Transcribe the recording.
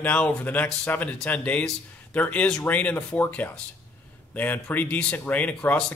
Now, over the next 7 to 10 days, there is rain in the forecast, and pretty decent rain across the